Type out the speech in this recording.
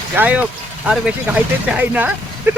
যাই হোক, আর বেশি গাইতে চাই না।